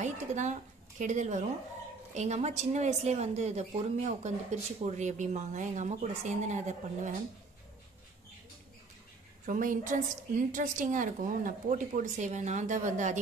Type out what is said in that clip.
வயிற்றுக்கு தான் கெடுதல் வரும். எங்கள் அம்மா சின்ன வயசுலேயே வந்து இதை பொறுமையாக உட்காந்து பிரித்து போடுறி அப்படிம்பாங்க. எங்கள் அம்மா கூட சேர்ந்து நான் இதை பண்ணுவேன். ரொம்ப இன்ட்ரெஸ்டிங்காக இருக்கும். நான் போட்டி போட்டு செய்வேன். நான் தான் வந்து அதிக.